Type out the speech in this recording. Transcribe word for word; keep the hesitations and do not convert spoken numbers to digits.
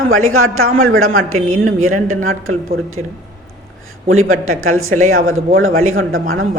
வழிகாட்டாமல் விடமாட்டேன். இன்னும் இரண்டு நாட்கள் பொறுத்திரு. ஒளிபட்ட கல் சிலையாவது போல வழிகொண்ட மனம்.